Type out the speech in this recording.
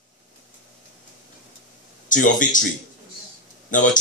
To your victory. Number